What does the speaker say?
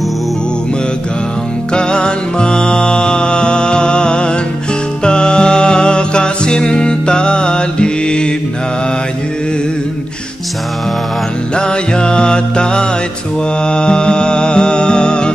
Umegang kan man, ta kasin talib nayen, san layat ay tuwa.